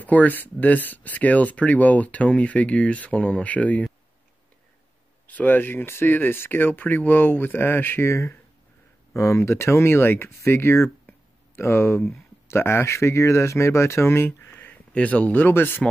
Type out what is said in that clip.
Of course, this scales pretty well with Tomy figures. Hold on, I'll show you. So as you can see, they scale pretty well with Ash here. The Tomy, like, figure, the Ash figure that's made by Tomy is a little bit smaller.